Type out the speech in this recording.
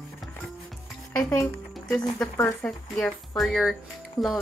I think this is the perfect gift for your love.